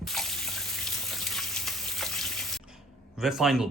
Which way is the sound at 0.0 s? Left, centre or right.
Centre.